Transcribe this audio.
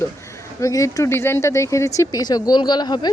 আমি একটু ডিজাইনটা দেখিয়ে দিচ্ছি। পিছ গোল গলা হবে।